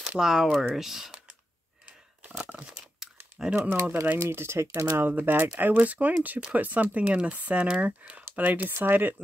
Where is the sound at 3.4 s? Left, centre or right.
Centre.